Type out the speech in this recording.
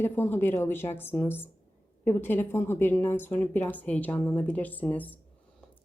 Telefon haberi alacaksınız ve bu telefon haberinden sonra biraz heyecanlanabilirsiniz.